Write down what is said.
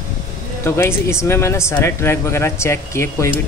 तो गाइस इसमें मैंने सारे ट्रैक वगैरह चेक किए, कोई भी।